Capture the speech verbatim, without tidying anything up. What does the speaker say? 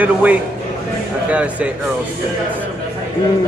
Middleweight, I gotta say Errol Spence.